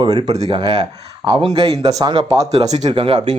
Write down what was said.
வெளிப்படுத்திருக்காங்க. அவங்க இந்த சாங்கை பார்த்து ரசிச்சிருக்காங்க. அப்படிங்கிற.